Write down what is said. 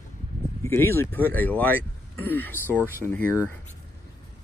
You could easily put a light source in here.